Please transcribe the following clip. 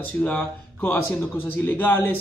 Ciudad haciendo cosas ilegales.